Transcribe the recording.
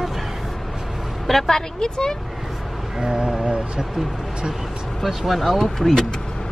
Berapa ringgit, sayang? Satu, first 1 hour free.